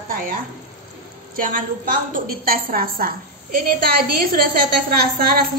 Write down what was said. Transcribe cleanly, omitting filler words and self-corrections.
Ya. Jangan lupa untuk dites rasa. Ini tadi sudah saya tes rasa, rasanya.